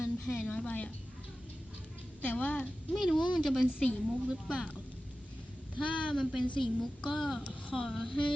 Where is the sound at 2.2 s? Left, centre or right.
Left.